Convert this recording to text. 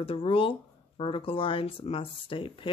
The rule, vertical lines must stay paired.